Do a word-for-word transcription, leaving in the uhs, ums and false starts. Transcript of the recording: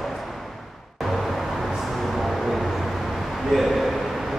Yeah.